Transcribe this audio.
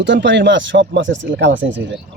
নতুন পানির মাছ সব মাছের কালার চেঞ্জ হয়ে যায়।